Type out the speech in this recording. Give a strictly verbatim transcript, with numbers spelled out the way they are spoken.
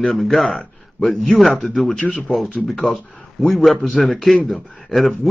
them and God. But you have to do what you're supposed to, because we represent a kingdom. And if we